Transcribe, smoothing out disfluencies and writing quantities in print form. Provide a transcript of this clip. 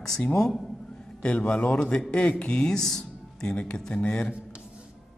Máximo, el valor de x tiene que tener.